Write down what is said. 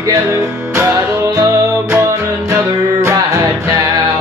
Together, try to love one another right now.